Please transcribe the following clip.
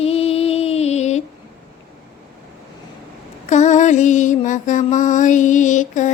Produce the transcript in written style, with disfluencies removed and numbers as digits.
காளி மகமாயி.